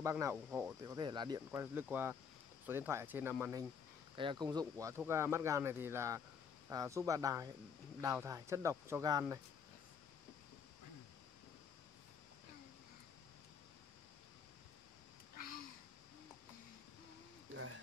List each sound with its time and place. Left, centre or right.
0.0 s speech: centre